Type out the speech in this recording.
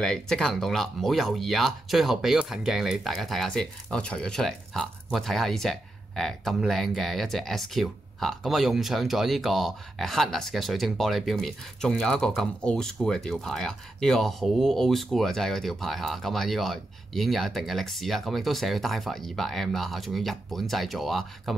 你，即刻行動啦，唔好猶豫啊！最後俾個近鏡你，大家睇下先。我除咗出嚟嚇，我睇下呢隻咁靚嘅一隻 SQ 嚇，咁啊用上咗呢個Hardness 嘅水晶玻璃錶面，仲有一個咁 old school 嘅吊牌啊！呢個好 old school 啊，真係個吊牌嚇，咁啊呢個已經有一定嘅歷史啦。咁亦都寫咗 Diver 200M 啦嚇，仲要日本製造啊！咁。